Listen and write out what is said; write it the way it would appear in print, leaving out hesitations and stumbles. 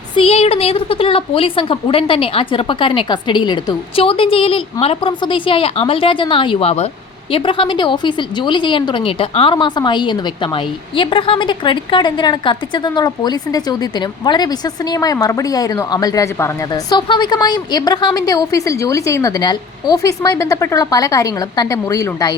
CIയുടെ നേതൃത്വത്തിലുള്ള പോലീസ് സംഘം ഉടൻ തന്നെ ആ ചെറുപ്പക്കാരനെ കസ്റ്റഡിയിലെടുത്തു. ചോദ്യം ചെയ്യലിൽ മലപ്പുറം സ്വദേശിയായ അമൽരാജ് എന്ന ആ യുവാവ് എബ്രഹാമിന്റെ ഓഫീസിൽ ജോലി ചെയ്യാൻ തുടങ്ങിയിട്ട് 6 മാസമായി എന്ന് വ്യക്തമായി. എബ്രഹാമിന്റെ ക്രെഡിറ്റ് കാർഡ് എന്തിനാണ് കത്തിച്ചതെന്നുള്ള പോലീസിന്റെ ചോദ്യത്തിനും വളരെ വിശ്വസനീയമായ മറുപടിയായിരുന്നു അമൽരാജ് പറഞ്ഞത്. സ്വാഭാവികമായും എബ്രഹാമിന്റെ ഓഫീസിൽ ജോലി ചെയ്യുന്നതിനാൽ ഓഫീസുമായി ബന്ധപ്പെട്ടുള്ള പല കാര്യങ്ങളും തന്റെ മുറിയിലുണ്ടായിരുന്നു.